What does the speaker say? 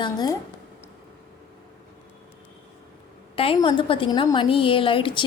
Time வந்து பார்த்திங்கன்னா மணி 7 ஆயிடுச்சு.